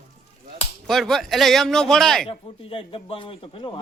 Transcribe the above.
ફોડ ફોડ, એટલે એમ નો ફોડાય. ફૂટી જાય, દબ્બાનું હોય તો પેલો.